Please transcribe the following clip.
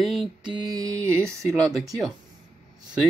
Esse lado aqui, ó.